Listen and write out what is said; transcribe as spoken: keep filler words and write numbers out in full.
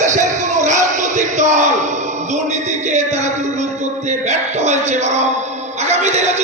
দেশের কোন রাজনৈতিক দল দুর্নীতিকে তারা দূরীভূত করতে ব্যর্থ হয়েছে, বরং আগামী দিনে।